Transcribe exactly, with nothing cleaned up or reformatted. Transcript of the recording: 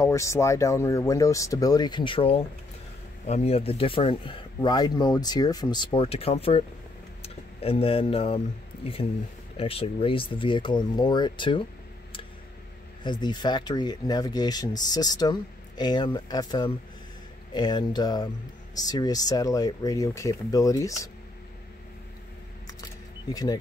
Power slide down rear window, stability control. Um, you have the different ride modes here from sport to comfort, and then um, you can actually raise the vehicle and lower it too. Has the factory navigation system, A M, F M, and um, Sirius satellite radio capabilities. You can